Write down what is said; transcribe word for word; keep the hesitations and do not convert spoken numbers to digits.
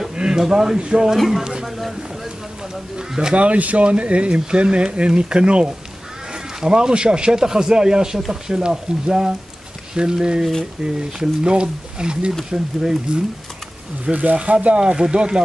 דבר ראשון, דבר ראשון, אם כן, ניקנור. אמרנו שהשטח הזה היה השטח של האחוזה של, של לורד אנגלי בשם גריי היל, ובאחד העבודות.